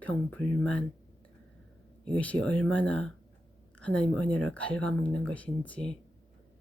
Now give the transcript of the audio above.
불평, 불만, 이것이 얼마나 하나님 은혜를 갉아먹는 것인지.